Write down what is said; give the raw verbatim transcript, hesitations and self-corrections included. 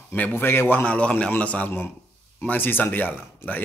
Mais bu fekkee wax naa loo xam ne am na sens moom, maa ngi siy sant Yàlla ndax.